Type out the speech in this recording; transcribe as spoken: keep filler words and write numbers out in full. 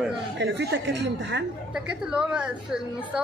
كان في تكات الامتحان؟ تكات اللي هو في المستوى.